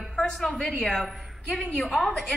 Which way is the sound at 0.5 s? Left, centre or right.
Centre.